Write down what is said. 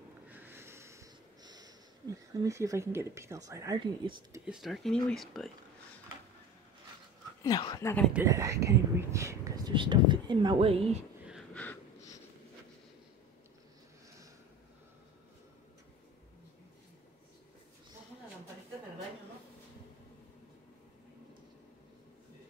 Let me see if I can get a peek outside. I think it's dark anyways, but no, I'm not gonna do that. I can't even reach because there's stuff in my way. Una lamparita en el baño, ¿no?